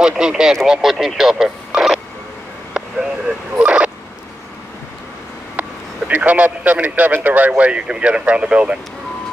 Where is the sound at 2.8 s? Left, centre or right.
Centre.